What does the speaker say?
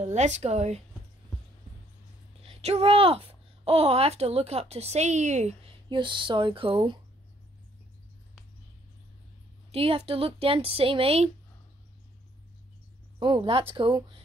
Let's go. Giraffe! Oh, I have to look up to see you. You're so cool. Do you have to look down to see me? Oh, that's cool.